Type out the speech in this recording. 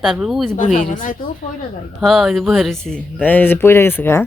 তারপর ওই যে বহে রয়েছে। হ্যাঁ, ওই যে বহে রয়েছে, এই যে পড়ে গেছে গা।